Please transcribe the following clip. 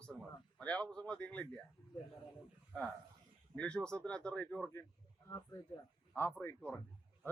പുസ്തകങ്ങളാണ്. മലയാള പുസ്തകങ്ങൾ അധികങ്ങളില്ല. ഇംഗ്ലീഷ് പുസ്തകത്തിന് എത്ര റേറ്റ് കുറയ്ക്കും? ഹാഫ് റേറ്റ് കുറയ്ക്കും.